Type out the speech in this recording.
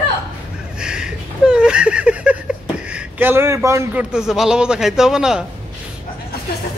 Calorie burn করতেছে, ভালো মতো খাইতে হবে না।